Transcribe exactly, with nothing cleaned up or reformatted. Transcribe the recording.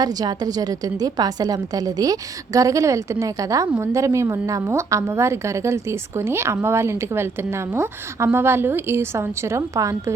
జాతర జరుగుతుంది పాసలమ్మ తల్లిది. గరగలు వెళ్తున్నాయి కదా, ముందర మేము ఉన్నాము. అమ్మవారి గరగలు తీసుకుని అమ్మ వాళ్ళ ఇంటికి వెళ్తున్నాము. అమ్మ వాళ్ళు ఈ సంవత్సరం పాన్పు.